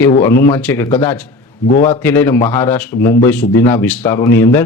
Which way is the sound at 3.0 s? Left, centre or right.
Left.